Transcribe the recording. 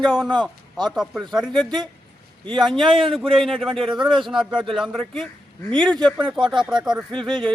ఉన్నాం. ఆ తప్పులు సరిదిద్ది ఈ అన్యాయానికి గురైనటువంటి రిజర్వేషన్ అభ్యర్థులందరికీ మీరు చెప్పిన కోటా ప్రకారం ఫిల్ఫిల్.